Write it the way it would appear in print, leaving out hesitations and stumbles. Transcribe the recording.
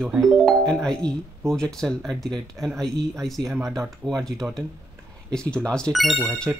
जो है nieprojectcell@nieicmr.org.in। इसकी जो लास्ट डेट है वो है 6